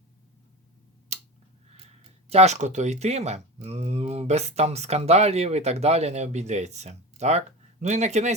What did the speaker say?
Тяжко то йтиме, без там скандалів і так далі не обійдеться. Так? Ну і на кінець.